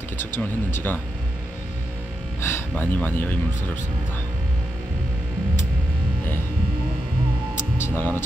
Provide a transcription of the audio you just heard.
어떻게 측정을 했는지가 많이 많이 의문스럽습니다. 예, 지나가는.